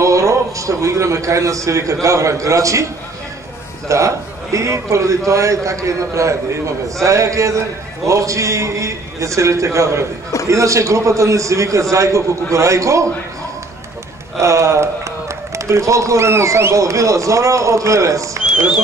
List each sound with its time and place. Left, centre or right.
0.0 s a man's voice: right
3.9 s a man's voice: right
14.4 s a man's voice: right